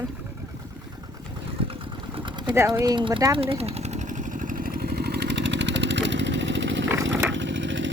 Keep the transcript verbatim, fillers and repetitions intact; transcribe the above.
ไปแต่เอาเองบ่ดำด้วยค่ะ